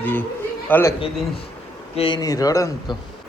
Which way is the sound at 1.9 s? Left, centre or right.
Centre.